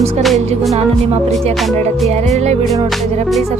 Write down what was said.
ನಮಸ್ಕಾರ ಎಲ್ರಿಗೂ, ನಾನು ನಿಮ್ಮ ಪ್ರೀತಿಯ ಕನ್ನಡತಿ. ಯಾರ್ಯಾರೆಲ್ಲ ವಿಡಿಯೋ ನೋಡ್ತಾ ಇದ್ದೀರಾ, ಪ್ಲೀಸ್.